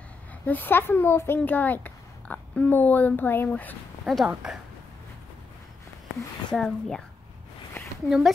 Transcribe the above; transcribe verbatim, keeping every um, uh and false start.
There's seven more things I like more than playing with a dog. So yeah. Number